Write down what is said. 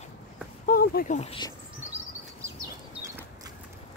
Oh my gosh.